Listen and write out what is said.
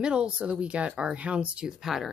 Middle so that we get our houndstooth pattern.